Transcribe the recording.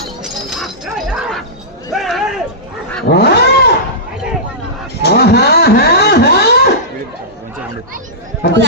ఆహాహాహా.